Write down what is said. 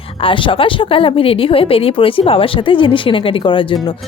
আর সকাল সকাল আমি রেডি হয়ে বেরিয়ে পড়েছি বাবার সাথে জিনিস কেনাকাটি করার জন্য।